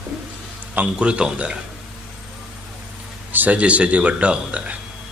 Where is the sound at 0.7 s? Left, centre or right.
Right.